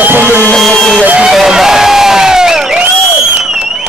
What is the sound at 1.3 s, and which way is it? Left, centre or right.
Crowd, centre.